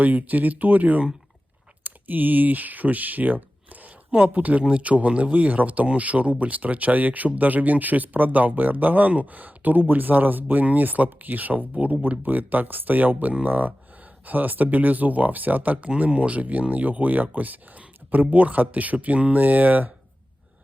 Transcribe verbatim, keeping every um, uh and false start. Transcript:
Територію. І що ще? Ну, а Путлер нічого не виграв, тому що рубль втрачає. Якщо б навіть він щось продав би Ердогану, то рубль зараз би не слабкішав, бо рубль би так стояв би на стабілізувався. А так не може він його якось приборхати, щоб він не.